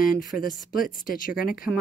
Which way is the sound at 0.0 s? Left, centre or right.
Left.